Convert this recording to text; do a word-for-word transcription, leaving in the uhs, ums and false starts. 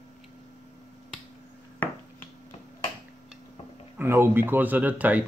Now, because of the tight